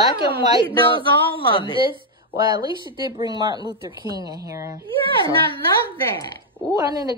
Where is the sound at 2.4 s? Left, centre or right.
Centre.